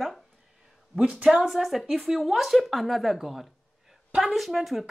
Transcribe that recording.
Which tells us that if we worship another god, punishment will